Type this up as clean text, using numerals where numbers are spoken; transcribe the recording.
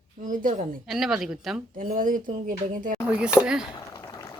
দরকার নেই। এনে বাজি করতাম। ধন্যবাদ তুমি কি বেগিন। হয়ে গেছে।